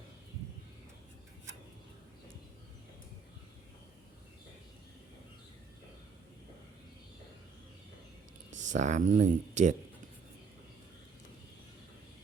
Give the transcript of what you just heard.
317